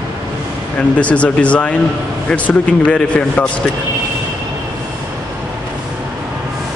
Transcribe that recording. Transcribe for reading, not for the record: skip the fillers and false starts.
And this is a design. It's looking very fantastic.